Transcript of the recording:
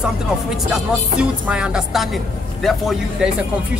Something of which does not suit my understanding. Therefore, there is a confusion.